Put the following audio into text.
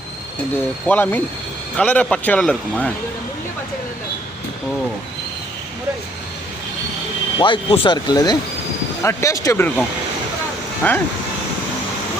இது கோலா மீன் கலரை பச்சை கலரில் இருக்குமா? இதோட முள்ளே பச்சை கலர்ல இருக்கும். ஓ. முரல். வாய் கூசாக இருக்குல்ல இது. ஆனால் டேஸ்ட் எப்படி இருக்கும்? ஆ.